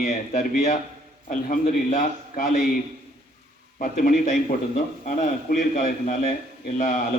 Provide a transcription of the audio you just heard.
தர்பியா அல்ஹம்துலில்லாஹ் காலை 10 மணி டைம் போட்டிருந்தோம். ஆனால் குளிர் காலத்தினால எல்லா.